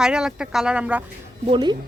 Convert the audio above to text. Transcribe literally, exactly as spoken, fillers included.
Viral একটা colour আমরা বলি।